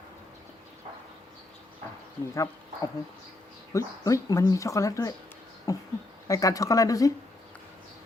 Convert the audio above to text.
นี่ครับโอ้โห เฮ้ยเฮ้ยมันมีช็อกโกแลตด้วยโอ้โหไอ้กัดช็อกโกแลตดูสิ